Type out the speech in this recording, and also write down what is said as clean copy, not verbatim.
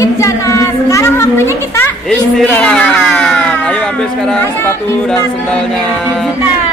Jana, sekarang waktunya kita istirahat. Ayo ambil sekarang sepatu dan sendalnya.